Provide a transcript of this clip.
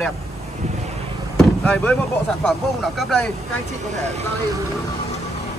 Đẹp. Đây, với một bộ sản phẩm vô cùng đẳng cấp đây, các anh chị có thể ra đây.